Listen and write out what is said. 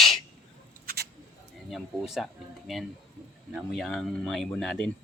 Ayan yung pusa. Tingnan. Naamoy ang mga ibon natin.